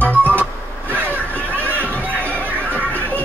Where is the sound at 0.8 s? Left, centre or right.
Right.